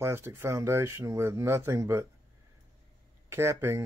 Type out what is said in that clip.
Plastic foundation with nothing but capping.